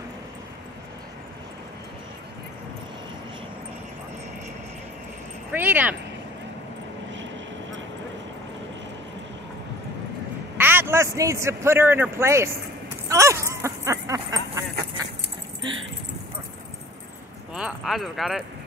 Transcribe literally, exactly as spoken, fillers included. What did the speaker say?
Freedom. Atlas needs to put her in her place. Oh. Well, I just got it.